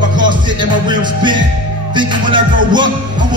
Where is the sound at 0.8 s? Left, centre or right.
Centre.